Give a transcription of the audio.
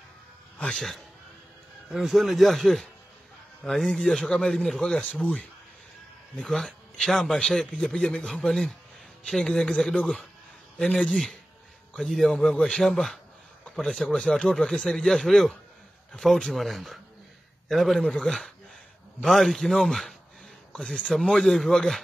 Acha. Yaani usione jasho hili. Mara nyingi jasho kama hili mimi natokaga asubuhi. Nikiwa shamba nishapiga piga migomba nini. Shaingiza ingiza kidogo energy kwa ajili ya mambo yangu ya shamba, kupata chakula cha watoto. Lakini sasa hili jasho leo tofauti mwanangu. Yaani hapa nimetoka mbali kinoma kwa sister mmoja hivi waga.